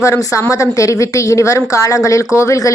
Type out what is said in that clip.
அனைவரும் சம்மதம் தெரிவித்து இனிவரும் காலங்களில் கோவில்களில்.